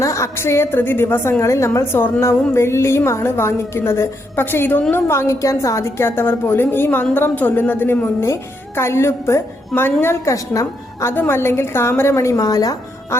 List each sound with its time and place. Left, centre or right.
0.0 s a woman's voice: left
1.4 s a woman's voice: left
11.1 s a woman's voice: left